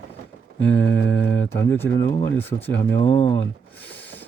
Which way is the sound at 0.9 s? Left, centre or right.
Centre.